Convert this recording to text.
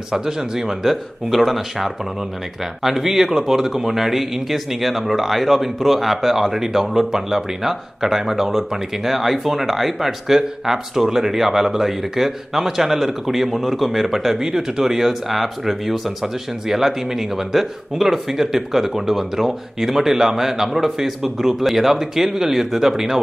சஜஷன்ஸையும் வந்து உங்களோட நான் ஷேர் பண்ணணும்னு நினைக்கிறேன். அண்ட் வீடியோக்குள்ள போறதுக்கு முன்னாடி இன்கேஸ் நீங்க நம்மளோட ஐராபின் ப்ரோ ஆப்பை ஆல்ரெடி டவுன்லோட் பண்ணல அப்படின்னா கட்டாயமா டவுன்லோட் பண்ணிக்கோங்க. ஐபோன் அண்ட் ஐபேட்ஸ்க்கு ஆப் ஸ்டோர்ல ரெடி அவைலபிளா இருக்கு. நம்ம சேனல்ல இருக்கக்கூடிய 300க்கும் மேற்பட்ட video tutorials, apps, reviews and suggestions எல்லாத்தையுமே நீங்க வந்து உங்களோட ஃபிங்கர் டிப்க்கு அது கொண்டு வந்துரும். இது மட்டும் இல்லாம நம்மளோட ஃபேஸ்புக் குரூப்ல ஏதாவது கேள்விகள் இருந்தது அப்படின்னா